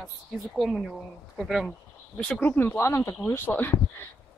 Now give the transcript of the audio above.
С языком у него такой прям еще крупным планом так вышло.